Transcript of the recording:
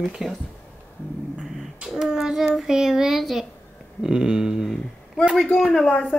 Me a kiss. Where are we going, Eliza?